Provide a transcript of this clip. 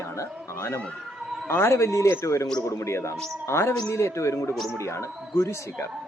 ആനമുടി. ആരവല്ലിയിലെ ഏറ്റവും ഉയരം കൂടിയ കൊടുമുടി ഏതാണ്? ആരവല്ലിയിലെ ഏറ്റവും ഉയരം കൂടിയ കൊടുമുടിയാണ് ഗുരുശിഖർ.